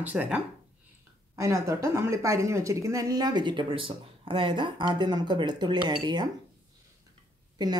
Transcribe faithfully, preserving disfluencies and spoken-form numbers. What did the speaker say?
കാണിച്ചു തരാം. അതിനകത്തോട്ട് നമ്മളിപ്പോൾ അരിഞ്ഞു വെച്ചിരിക്കുന്ന എല്ലാ വെജിറ്റബിൾസും, അതായത് ആദ്യം നമുക്ക് വെളുത്തുള്ളി ആഡ് ചെയ്യാം, പിന്നെ.